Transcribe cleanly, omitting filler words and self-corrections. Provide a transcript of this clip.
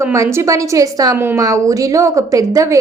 మంచి పని చేస్తాము. మా ఊరిలో ఒక పెద్ద.